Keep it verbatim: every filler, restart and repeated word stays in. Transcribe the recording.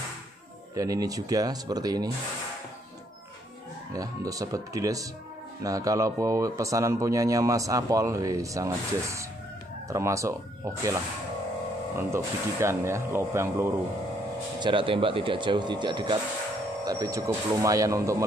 Dan ini juga seperti ini ya untuk sahabat bediles. Nah, kalau pesanan punyanya Mas Apol, wih, sangat jos, termasuk oke lah untuk bidikan ya, lubang peluru. Jarak tembak tidak jauh, tidak dekat, tapi cukup lumayan untuk